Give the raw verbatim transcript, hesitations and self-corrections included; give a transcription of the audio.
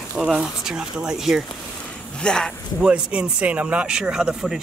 Hold on, let's turn off the light here. That was insane. I'm not sure how the footage